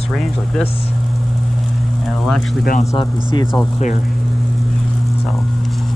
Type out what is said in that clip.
Range like this, and it'll actually bounce up. You see it's all clear. So.